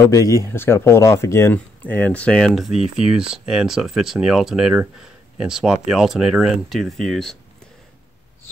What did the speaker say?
No biggie, just got to pull it off again and sand the fuse end so it fits in the alternator and swap the alternator in to the fuse.